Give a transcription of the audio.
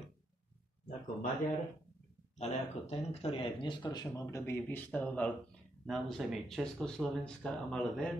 ako Maďar, ale ako ten, ktorý aj v neskoršom období vystavoval na území Československa a mal veľmi